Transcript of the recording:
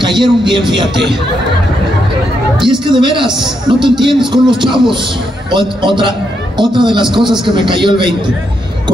Cayeron bien, fíjate. Y es que de veras, no te entiendes con los chavos. Otra de las cosas que me cayó el 20.